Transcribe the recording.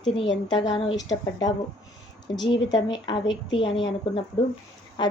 వ్యక్తిని ఎంతగానో ఇష్టపడ్డావు. జీవితమే ఆ వ్యక్తి అని అనుకున్నప్పుడు. ఆ.